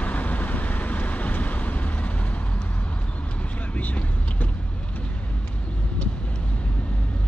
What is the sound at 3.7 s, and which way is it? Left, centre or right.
Vehicle, left.